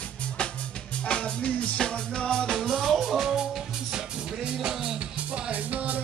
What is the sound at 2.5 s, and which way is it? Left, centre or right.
Music, centre.